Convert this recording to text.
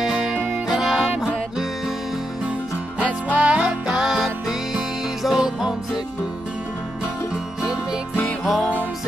And I might lose. That's why I've got these old homesick blues. It makes me homesick.